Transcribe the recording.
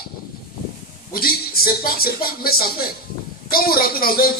Vous dites, c'est pas, mais ça fait. Quand vous rentrez dans un